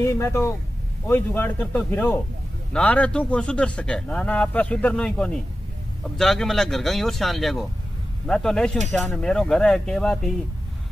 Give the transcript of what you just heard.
मैं तो वही जुगाड़ करतो फिरो। ना रे, तू कौन सुधर सके? ना ना, आपा सुधरनो ही कोनी। अब जाके मतलब घर का ही और शान लेगो। मैं तो लेस्यूं शान, मेरो घर है, के बात ही।